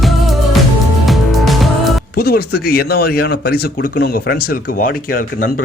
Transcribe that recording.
புது வருஷத்துக்கு என்ன மாதிரியான பரிசு கொடுக்கணும் உங்கள் ஃப்ரெண்ட்ஸுகளுக்கு, வாடிக்கையாளருக்கு, நண்பர்களுக்கு.